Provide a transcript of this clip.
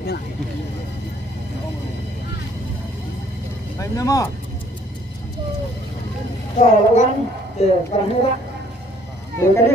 To, la wan, te, wan ni ba. Te kane.